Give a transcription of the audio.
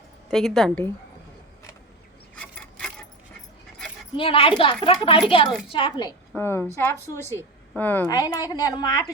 తెగిద్దా aunty? నేను అడిగా, అక్కడక్కడ అడిగారు చేపని, చేప చూసి. అయినా ఇక నేను మాట.